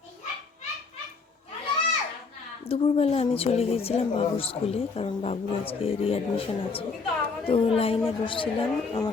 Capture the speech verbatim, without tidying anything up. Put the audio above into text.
দুপুরবেলা আমি চলে গিয়েছিলাম বাবুর স্কুলে, কারণ বাবুর আজকে রিঅ্যাডমিশন আছে। তো লাইনে বসছিলাম আমার।